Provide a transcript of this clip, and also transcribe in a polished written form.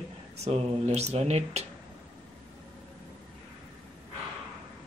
So let's run it.